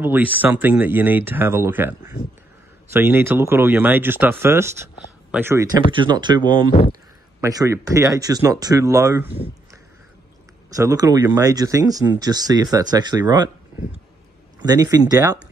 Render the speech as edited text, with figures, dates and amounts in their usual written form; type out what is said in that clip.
Probably something that you need to have a look at. So you need to look at all your major stuff first. Make sure your temperature's not too warm. Make sure your pH is not too low. So look at all your major things and just see if that's actually right. Then if in doubt,